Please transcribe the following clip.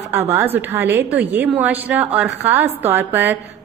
आवाज़ उठा ले तो ये मुआशरा और ख़ास तौर पर।